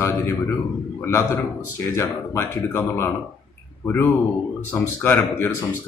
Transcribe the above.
സാഹചര്യം ഒരു വല്ലാത്തൊരു സ്റ്റേജാണ്. അത് മാറ്റിയെടുക്കുക എന്നുള്ളതാണ് ഒരു സംസ്കാരം, പുതിയൊരു സംസ്കാരം.